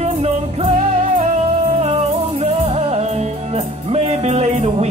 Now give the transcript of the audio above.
On cloud nine. Maybe later we.